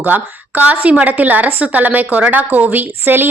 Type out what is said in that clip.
முகாம் காசி மடத்தில் அரசு தலைமை கொறடா கோவி.